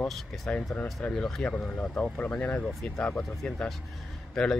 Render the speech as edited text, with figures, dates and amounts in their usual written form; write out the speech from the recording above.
Que está dentro de nuestra biología cuando nos levantamos por la mañana de 200 a 400, pero la